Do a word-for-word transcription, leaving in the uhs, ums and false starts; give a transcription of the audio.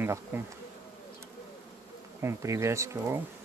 Cum, cum privesc eu.